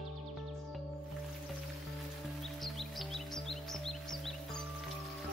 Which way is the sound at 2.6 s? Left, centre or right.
Centre.